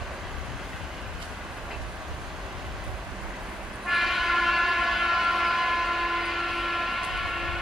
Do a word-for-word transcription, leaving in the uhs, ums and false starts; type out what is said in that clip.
(no speech)